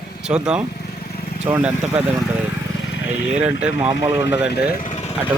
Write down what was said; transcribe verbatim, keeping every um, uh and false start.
చూద్దాం. చూడండి ఎంత పెద్దగా ఉంటుంది. ఏరంటే మామూలుగా ఉండదండి. అటు.